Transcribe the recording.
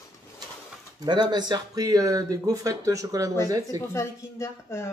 Madame, elle s'est repris des gaufrettes chocolat noisette. Ouais, c'est pour faire les Kinder.